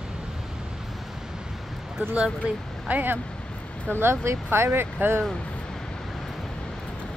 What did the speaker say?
The lovely Pirate Cove.